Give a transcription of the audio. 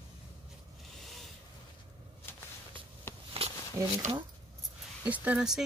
ये देखो इस तरह से।